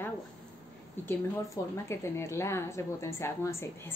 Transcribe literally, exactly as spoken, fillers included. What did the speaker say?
Agua. Y qué mejor forma que tenerla repotenciada con aceites.